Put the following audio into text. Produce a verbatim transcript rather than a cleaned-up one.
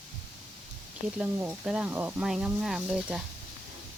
เห็ดละโงกกำลังออกใหม่งามๆเลยจ้ะ